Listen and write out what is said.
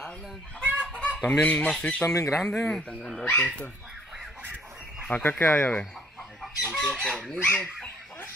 Están bien más, sí, están bien grandes. Sí, están grandotes estos. ¿Acá qué hay, a ver? Ahí tiene codornices.